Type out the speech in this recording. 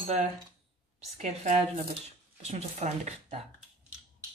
بسكرفاج ولا باش متوفر عندك في الدار.